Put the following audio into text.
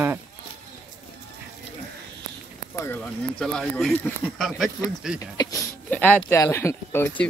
पागल नियन चलाई गोली कुछ ही है। आ चल कोची।